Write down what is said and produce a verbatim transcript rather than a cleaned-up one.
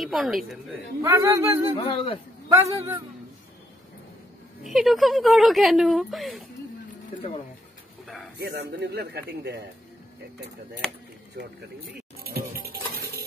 পণ্ডিত। এরকম করো কেন? রামধনুগুলোর কাটিং দেখ, একটা একটা দেখ, চট কাটিং।